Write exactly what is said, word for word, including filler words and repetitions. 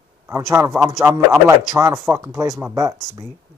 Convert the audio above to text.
I'm trying to. I'm, I'm, I'm like trying to fucking place my bets, B.